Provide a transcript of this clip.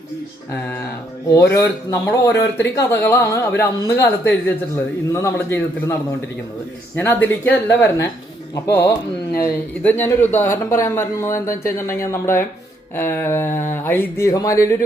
നമ്മൾ ഓരോരുത്തരെയും കഥകളാണ് അവർ അന്ന് കാലത്ത് എഴുതി വെച്ചിട്ടുള്ളത്, ഇന്ന് നമ്മുടെ ജീവിതത്തിൽ നടന്നുകൊണ്ടിരിക്കുന്നത്. ഞാൻ അതിലേക്കല്ല വരണേ. അപ്പോൾ ഇത് ഞാനൊരു ഉദാഹരണം പറയാൻ വരുന്നത് എന്താണെന്ന് വെച്ച് കഴിഞ്ഞിട്ടുണ്ടെങ്കിൽ, നമ്മുടെ ഐതിഹ്യമാലയിലൊരു